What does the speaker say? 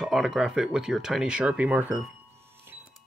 To autograph it with your tiny Sharpie marker.